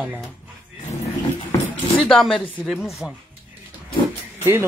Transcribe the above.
Now. See that medicine, remove one. You know.